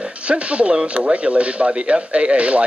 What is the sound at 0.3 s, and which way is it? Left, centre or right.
Speech, right.